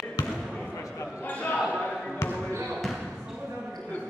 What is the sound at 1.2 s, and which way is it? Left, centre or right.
Basketball bounce, left.